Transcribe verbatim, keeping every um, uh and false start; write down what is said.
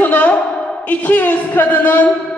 İki yüz kadının.